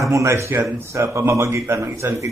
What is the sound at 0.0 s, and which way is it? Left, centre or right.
A man's voice, right.